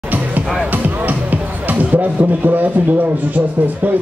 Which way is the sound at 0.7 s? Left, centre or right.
Right.